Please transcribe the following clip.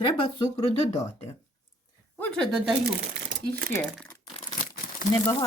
Треба цукру додати. Отже, додаю іще небагато.